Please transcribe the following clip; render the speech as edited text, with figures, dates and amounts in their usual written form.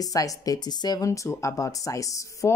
Size 37 to about size 4.